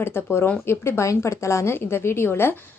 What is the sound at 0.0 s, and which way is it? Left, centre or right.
A woman's voice, left.